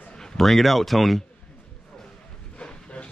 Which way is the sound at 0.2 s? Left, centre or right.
Centre.